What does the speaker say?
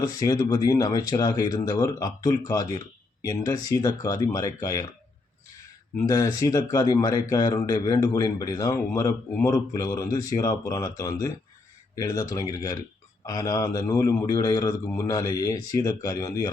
சேதுபதியின் அமைச்சராக இருந்தவர் அப்துல் காதிர் என்ற சீதக்காதி மரைக்காயர். இந்த சீதக்காதி மரைக்காயருடைய வேண்டுகோளின்படி தான் உமறு புலவர் வந்து சீரா புராணத்தை வந்து எழுத தொடங்கியிருக்காரு. ஆனால் அந்த நூல் முடிவடைகிறதுக்கு முன்னாலேயே சீதக்காதி வந்து